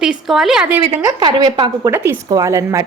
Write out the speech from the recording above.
తీసుకోవాలి. అదేవిధంగా కరివేపాకు కూడా తీసుకోవాలన్నమాట.